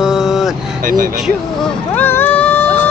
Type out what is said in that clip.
Bye, bye, bye.